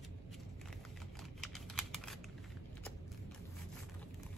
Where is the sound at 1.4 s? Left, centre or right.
Centre.